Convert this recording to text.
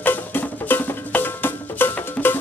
(no speech)